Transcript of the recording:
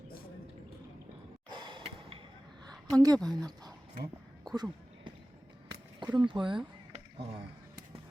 안개 보이나 봐. 어? 구름. 구름 보여요? 어.